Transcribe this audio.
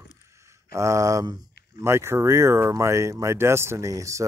my career or my destiny. So.